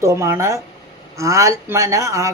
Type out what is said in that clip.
ത്വമാണ് ആത്മന.